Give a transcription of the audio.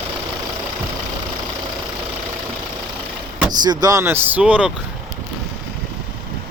Седан S40.